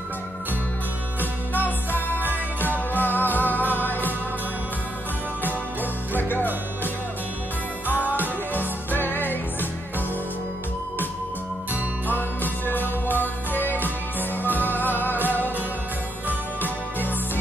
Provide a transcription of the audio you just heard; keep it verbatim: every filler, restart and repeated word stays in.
No sign of life would flicker on his face until one day he smiled. It